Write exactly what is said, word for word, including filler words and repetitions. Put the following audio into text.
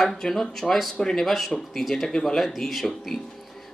জন্য চয়েস করে নেবার শক্তি, যেটাকে বলা হয় ধী শক্তি।